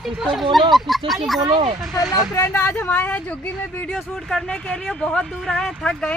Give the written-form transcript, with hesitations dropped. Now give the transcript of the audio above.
कुछ तो बोलो, कुछ तो बोलो। हेलो फ्रेंड, आज हम आए हैं झुग्गी में वीडियो शूट करने के लिए। बहुत दूर आए हैं, थक गए।